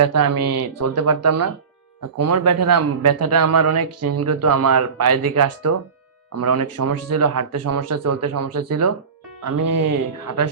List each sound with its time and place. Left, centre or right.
0.0 s a man's voice: right